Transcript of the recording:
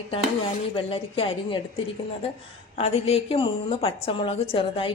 ാണ് ഞാൻ ഈ വെള്ളരിക്ക അരിഞ്ഞെടുത്തിരിക്കുന്നത്. അതിലേക്ക് 3 പച്ചമുളക് ചെറുതായി.